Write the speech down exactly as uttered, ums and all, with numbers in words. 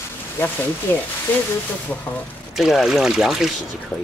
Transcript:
要费点，这个都不好。这个用凉水洗就可以。